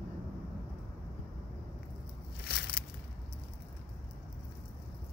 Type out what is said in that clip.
(no speech)